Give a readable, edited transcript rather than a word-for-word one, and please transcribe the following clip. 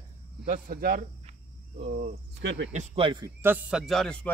10,000 square feet, 10,000 square.